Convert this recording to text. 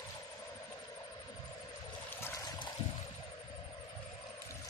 (no speech)